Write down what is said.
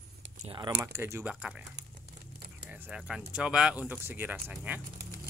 Ya, aroma keju bakar ya. Oke, saya akan coba untuk segi rasanya.